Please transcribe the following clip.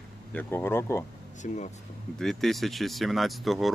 Якого року? 17. 2017.